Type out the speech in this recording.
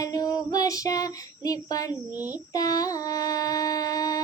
ভালোবাসা দীপান্বিতা।